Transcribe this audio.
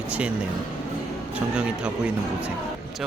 위치했네요. 전경이 다 보이는 곳에.